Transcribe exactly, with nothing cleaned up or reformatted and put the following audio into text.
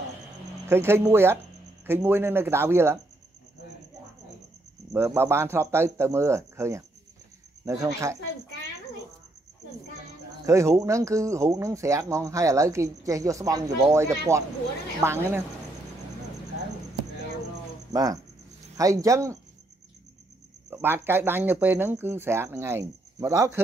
ឃើញឃើញមួយអត់ឃើញមួយនៅនៅកណ្ដាលវាលអត់បើបើបានធ្លាប់ទៅទៅមើលឃើញនៅក្នុងខេត្ត ផ្លូវការហ្នឹងឯងផ្លូវការ ឃើញរូបហ្នឹងគឺរូបហ្នឹងស្រាតហ្មងហើយឥឡូវគេចេះយកស្បង់ចវអីទៅពាត់បាំងណាបាទហើយអញ្ចឹងបាទកៅដាញ់នៅពេលហ្នឹងគឺស្រាតហ្នឹងឯងមកដល់ឃើញ។